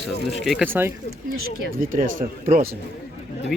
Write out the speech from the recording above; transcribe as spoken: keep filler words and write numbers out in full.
Лишки. Яка ціна їх? Ліжки. Дві триста. Просимо. Дві.